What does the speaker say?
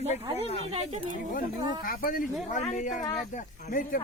అదే మీరైతే మీరు నువ్వు కాకపోతే.